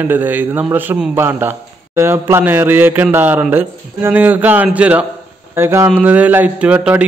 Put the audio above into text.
ഇത് നമ്മുടെ ഷ്രിമ്പാണ്ട പ്ലനേറിയൊക്കെ ഉണ്ടാകാറുണ്ട്. ഞാൻ നിങ്ങൾക്ക് കാണിച്ചു തരാം. അത് കാണുന്നത് ലൈറ്റ് വെട്ടം.